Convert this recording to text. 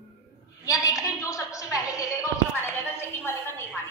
या देखते हैं जो सबसे पहले दे देगा उसका माना जाएगा, सेकंड वाले का नहीं मानेगा।